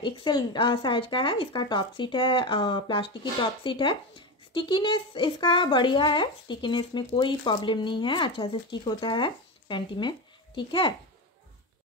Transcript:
XL size का है। इसका टॉप सीट है, प्लास्टिक की टॉप सीट है। स्टिकीनेस इसका बढ़िया है, स्टिकीनेस में कोई प्रॉब्लम नहीं है, अच्छा से स्टिक होता है पैंटी में, ठीक है।